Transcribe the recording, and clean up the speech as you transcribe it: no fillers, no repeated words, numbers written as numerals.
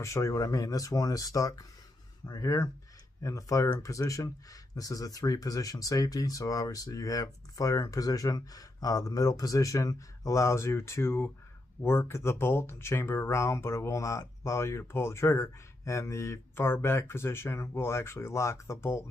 I'll show you what I mean. This one is stuck right here in the firing position. This is a 3-position safety, so obviously you have firing position. The middle position allows you to work the bolt and chamber around, but it will not allow you to pull the trigger. And the far back position will actually lock the bolt.